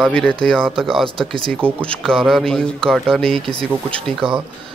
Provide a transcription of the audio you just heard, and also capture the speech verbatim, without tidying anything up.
भी रहे थे यहाँ तक, आज तक किसी को कुछ कारा नहीं, काटा नहीं, किसी को कुछ नहीं कहा।